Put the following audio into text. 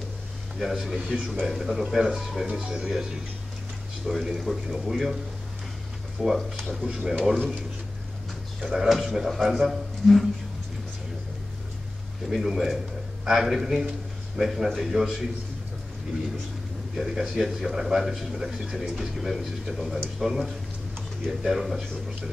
Για να συνεχίσουμε μετά το πέρας της σημερινής συνεδρίασης στο Ελληνικό Κοινοβούλιο, αφού σας ακούσουμε όλους, καταγράψουμε τα πάντα και μείνουμε άγρυπνοι μέχρι να τελειώσει η διαδικασία της διαπραγμάτευσης μεταξύ της ελληνικής κυβέρνησης και των δανειστών μας, ή εταίρων μας, όπως θέλετε.